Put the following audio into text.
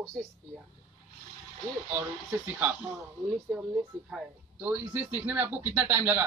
कोशिश किया जी। और इसे सीखा आपने? हाँ, उन्हीं से हमने सीखा है। तो इसे सीखने में आपको कितना टाइम लगा?